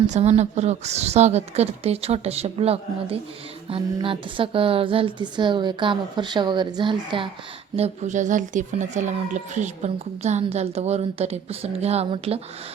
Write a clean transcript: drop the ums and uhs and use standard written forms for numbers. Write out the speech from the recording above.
तुमचं मनपूर्वक स्वागत करते छोट्याशा ब्लॉगमध्ये. आणि आता सकाळ झालती, सगळे कामं फरशा वगैरे झालत्या, देवपूजा झालती. पण चला म्हटलं, फ्रीज पण खूप घाण झालं, तर वरून तरी पुसून घ्यावं म्हटलं.